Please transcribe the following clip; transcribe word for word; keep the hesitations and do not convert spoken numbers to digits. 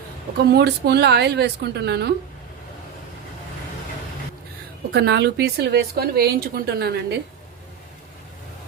ఒక మూడు స్పూన్ల ఆయిల్ వేసుకుంటున్నాను. ఒక నాలుగు పీసులు వేసుకొని వేయించుకుంటున్నానండి.